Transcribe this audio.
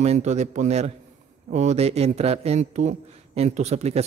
Momento de poner o de entrar en tus aplicaciones.